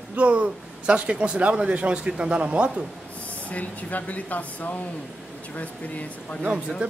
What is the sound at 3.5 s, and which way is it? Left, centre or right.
Speech, left.